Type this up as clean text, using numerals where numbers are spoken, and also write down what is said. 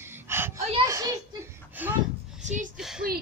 Oh yeah, she's the queen.